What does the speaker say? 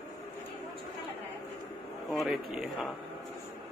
और एक ये, हाँ।